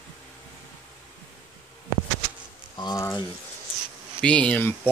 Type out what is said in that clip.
On being